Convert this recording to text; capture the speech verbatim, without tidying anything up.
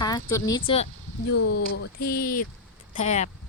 จุดนี้จะอยู่ที่แถบ